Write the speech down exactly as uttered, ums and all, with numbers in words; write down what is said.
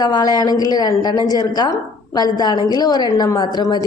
സവാളയാണെങ്കിൽ രണ്ടെണ്ണം ചേർക്കാം, വലുതാണെങ്കിൽ ഒരെണ്ണം മാത്രം മതി.